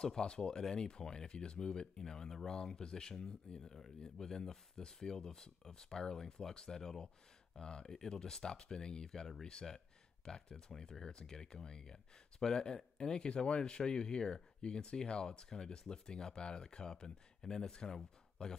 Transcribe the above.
Also possible at any point if you just move it, in the wrong position, within this field of spiraling flux, that it'll just stop spinning. You've got to reset back to 23 hertz and get it going again. So, but in any case, I wanted to show you here, you can see how it's kind of just lifting up out of the cup, and then it's kind of like a